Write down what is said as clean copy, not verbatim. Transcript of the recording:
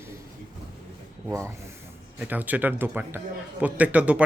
Wow, এটা হচ্ছে এটার দোপাট্টা। প্রত্যেকটা দোপাট্টা।